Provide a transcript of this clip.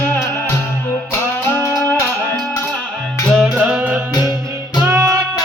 ગોપાલ ધરતી.